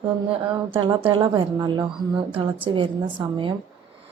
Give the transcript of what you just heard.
അതൊന്ന് തിള തിള വരണമല്ലോ, ഒന്ന് തിളച്ച് വരുന്ന സമയം.